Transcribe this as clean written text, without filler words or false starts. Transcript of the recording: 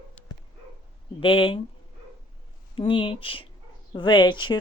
День, ніч, вечір.